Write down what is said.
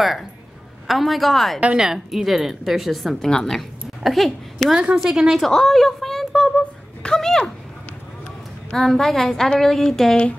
Oh my God. Oh no, you didn't. There's just something on there. Okay, you want to come say goodnight to all your friends, Bubbles? Come here. Bye guys. I had a really good day.